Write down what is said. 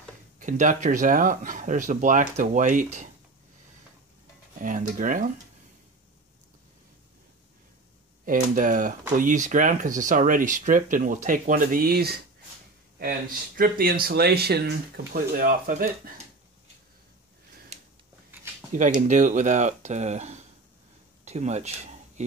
Conductors out. There's the black, the white, and the ground. And we'll use ground because it's already stripped, and we'll take one of these and strip the insulation completely off of it. See if I can do it without too much.